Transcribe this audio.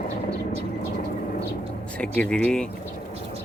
새끼들이.